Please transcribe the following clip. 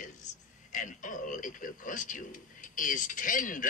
And all it will cost you is $10.